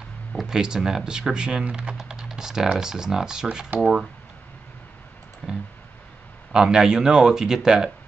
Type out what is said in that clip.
We'll paste in that description. The status is not searched for. Okay. Now you'll know if you get that